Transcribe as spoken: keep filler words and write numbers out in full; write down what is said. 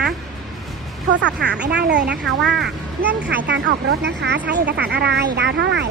โทรสอบถามไอ้ได้เลยนะคะว่าเงื่อนไขการออกรถนะคะ ใช้เอกสารอะไร ดาวน์เท่าไหร่